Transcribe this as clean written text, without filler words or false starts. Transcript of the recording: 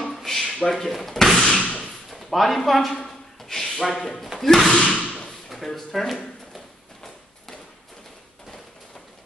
Right kick. Body punch, right kick. Okay, let's turn.